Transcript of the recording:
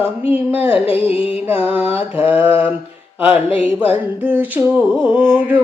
சுவாமிமலை நாதா அலை வந்து சூழும்.